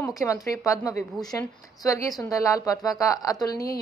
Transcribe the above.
मुख्यमंत्री पद्म विभूषण स्वर्गीय सुंदरलाल पटवा का अतुलनीय।